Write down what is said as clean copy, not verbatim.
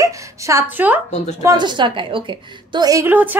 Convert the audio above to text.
750 টাকায়। ওকে, তো এগুলো হচ্ছে।